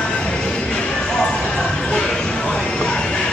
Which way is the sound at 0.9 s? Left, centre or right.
Centre.